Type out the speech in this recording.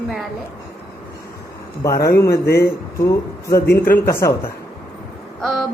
मिळाले. 12वीमध्ये तुझा दिनक्रम कसा होता?